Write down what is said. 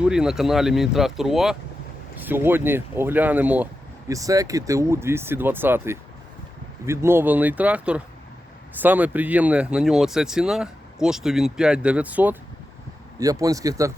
Юрій на каналі Міні-Трактор УА. Сьогодні оглянемо Ісекі ТУ-220. Відновлений трактор. Саме приємне на нього — це ціна. Коштує він 5900. Японських.